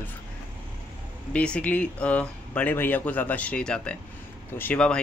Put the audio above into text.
Basically बड़े भैया को ज़्यादा श्रेय जाता है, तो शिवा भाई।